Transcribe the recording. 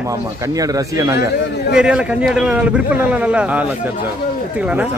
ஆமாம், கன்னியாடு ரசிகன் நாங்கள். உங்கள் ஏரியாவில் கன்னியாடு நல்லா விற்பனை நல்லா நல்லா விற்றுக்கலாண்ணா.